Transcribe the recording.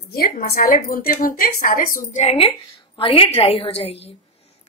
ये मसाले भूनते भूनते सारे सूख जाएंगे और ये ड्राई हो जाएगी।